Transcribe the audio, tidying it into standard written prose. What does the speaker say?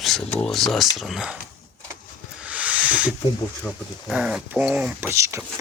Все було засрано. Тут помпа вчера потекла. А, помпочка.